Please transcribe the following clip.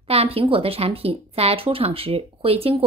但苹果的产品在出厂时会经过。